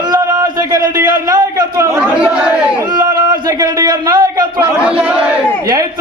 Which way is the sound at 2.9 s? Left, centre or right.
Right.